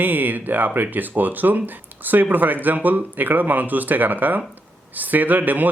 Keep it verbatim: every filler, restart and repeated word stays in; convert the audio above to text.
Operate చేసుకోవచ్చు. So ఇప్పుడు for example ఇక్కడ మనం చూస్తే కనుక శ్రీధర్ డెమో.